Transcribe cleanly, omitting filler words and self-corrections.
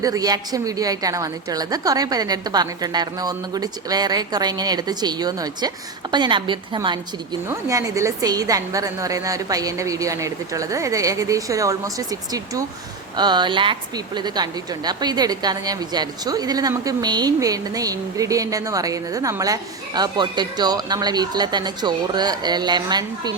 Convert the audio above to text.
ഒരു reaction video ആയിട്ടാണ് വന്നിട്ടുള്ളത്. കുറേ പേര് എന്റെ അടുത്ത് പറഞ്ഞിട്ടുണ്ടായിരുന്നു ഒന്നും കൂടി വേറെ കുറേ ഇങ്ങനെ എടുത്ത് ചെയ്യുമെന്ന് വെച്ച്. അപ്പോൾ ഞാൻ അഭ്യർത്ഥന മാനിച്ചിരിക്കുന്നു. ഞാൻ ഇതിൽ സെയ്ദ് അൻവർ എന്ന് പറയുന്ന ഒരു പയ്യന്റെ വീഡിയോ ആണ് എടുത്തിട്ടുള്ളത്. ഇത് ഏകദേശം ഒരു ഓൾമോസ്റ്റ് 62 ലാക്സ് പീപ്പിൾ ഇത് കണ്ടിട്ടുണ്ട്. അപ്പോൾ ഇത് എടുക്കാമെന്ന് ഞാൻ വിചാരിച്ചു. ഇതിൽ നമുക്ക് മെയിൻ വേണ്ടുന്ന ഇൻഗ്രീഡിയന്റ് എന്ന് പറയുന്നത് നമ്മളെ പൊട്ടറ്റോ, നമ്മളെ വീട്ടിലെ തന്നെ ചോറ്, ലെമൺ, പിന്നെ